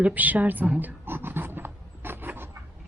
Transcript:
Pişer zaten.